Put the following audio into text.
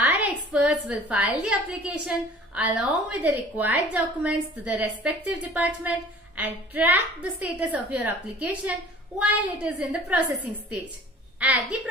Our experts will file the application along with the required documents to the respective department and track the status of your application while it is in the processing stage. At the